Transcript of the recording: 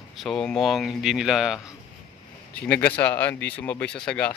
So mukhang hindi nila sinagasaan, di sumabay sa sagasa.